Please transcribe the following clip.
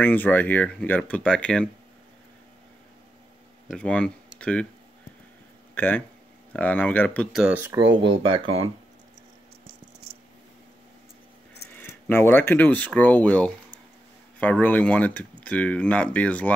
Springs right here you got to put back in. There's one, two. Okay. Now we got to put the scroll wheel back on. Now what I can do with scroll wheel, if I really wanted to not be as